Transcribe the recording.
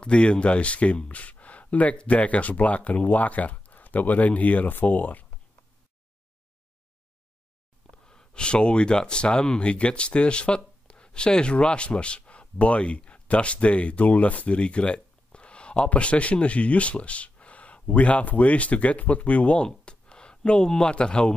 Thee and thy schemes, like Deckers Black and Wacker that were in here afore. So wi' that Sam he gets to his foot, says Rasmus, boy, this day do live the regret. Opposition is useless. We have ways to get what we want, no matter how.